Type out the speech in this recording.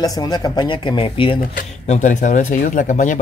La segunda campaña que me piden neutralizadores ellos, la campaña.